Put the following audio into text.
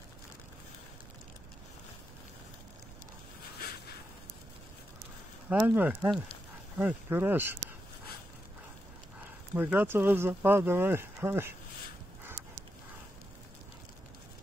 Hai, măi, hai, hai, curaj! Băgați-vă în zăpadă, măi, hai!